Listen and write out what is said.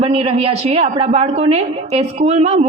બની રહ્યા છીએ આપણા બાળકોને એ સ્કૂલમાં.